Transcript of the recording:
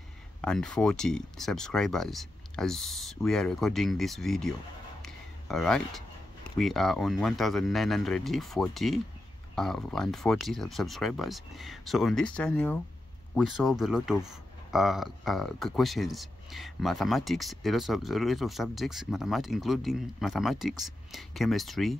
1,940 subscribers as we are recording this video. All right, we are on 1,940 and 40 subscribers. So on this channel, we solve a lot of questions, mathematics, a lot of subjects, mathematics, including mathematics, chemistry.